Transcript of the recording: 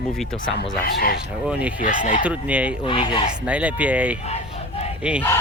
Mówi to samo zawsze, że u nich jest najtrudniej, u nich jest najlepiej i